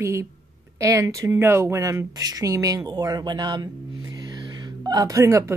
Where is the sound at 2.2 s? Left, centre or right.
Right.